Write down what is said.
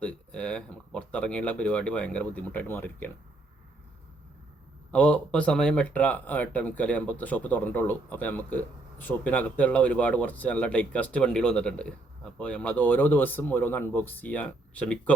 നമുക്ക് പുറത്തിറങ്ങിയുള്ള പരിപാടി ഭയങ്കര ബുദ്ധിമുട്ടായിട്ട് മാറിയിരിക്കുകയാണ്. അപ്പോൾ ഇപ്പോൾ സമയം 8:30, 8:45 ആകുമ്പോൾ ഷോപ്പ് തുറന്നിട്ടുള്ളൂ. അപ്പോൾ നമുക്ക് ഷോപ്പിനകത്തുള്ള ഒരുപാട് കുറച്ച് നല്ല ഡൈകാസ്റ്റ് വണ്ടികൾ വന്നിട്ടുണ്ട്. അപ്പോൾ നമ്മളത് ഓരോ ദിവസം ഓരോന്ന് അൺബോക്സ് ചെയ്യാൻ ശ്രമിക്കും.